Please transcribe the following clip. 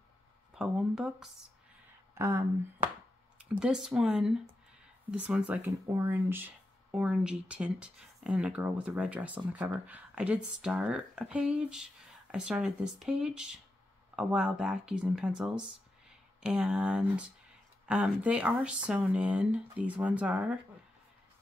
poem books. This one's like an orangey tint and a girl with a red dress on the cover. I did start a page. I started this page a while back using pencils, and they are sewn in. These ones are.